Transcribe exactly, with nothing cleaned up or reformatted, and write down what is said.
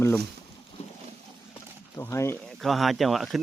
มันลม ต้องให้เขาหาจังหวะขึ้น.